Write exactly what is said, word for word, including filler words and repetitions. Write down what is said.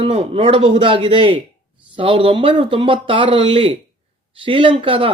ನೋಡಬಹುದಾಗಿದೆ. ಸಾವಿರದ ಒಂಬೈನೂರ ತೊಂಬತ್ತಾರರಲ್ಲಿ ಶ್ರೀಲಂಕಾದ.